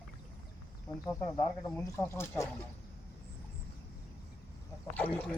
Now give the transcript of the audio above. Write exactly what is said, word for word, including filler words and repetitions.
కొన్ని సంవత్సరాలు దానికంటే ముందు సంవత్సరం వచ్చాము మనం. కాస్త పగిలిపోయి.